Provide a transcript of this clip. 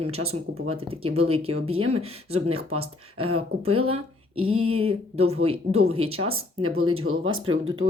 Часом купувати такі великі об'єми зубних паст. Купила, і довгий, довгий час не болить голова з приводу того,